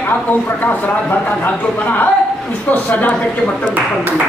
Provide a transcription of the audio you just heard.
आप ओम प्रकाश राजभर का घर जो बना है उसको सजा करके मतलब उस पर।